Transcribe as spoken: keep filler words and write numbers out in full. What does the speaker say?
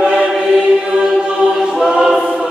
Caminho dos vossos.